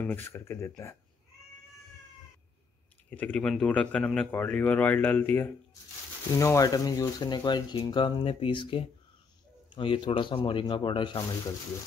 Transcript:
Mix करके देते हैं। ये तकरीबन 2 ढक्कन हमने cod liver oil डाल दिया। तीनों विटामिन यूज़ करने के बाद झींगा हमने पीस के और ये थोड़ा सा मोरिंगा पाउडर शामिल कर दिया।